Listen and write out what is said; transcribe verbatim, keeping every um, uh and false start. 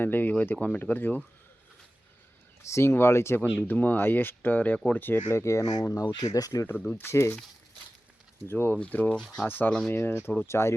લેવી હોય તે કોમેન્ટ કરજો. સિંગવાળી છે, પણ દૂધમાં હાઈએસ્ટ રેકોર્ડ છે, એટલે કે એનું નવથી દસ લીટર દૂધ છે. જો મિત્રો, આ સાલ અમે થોડું ચાર્યું.